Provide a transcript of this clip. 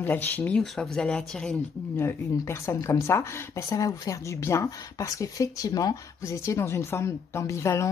De l'alchimie, ou soit vous allez attirer une personne comme ça, ben ça va vous faire du bien parce qu'effectivement, vous étiez dans une forme d'ambivalence.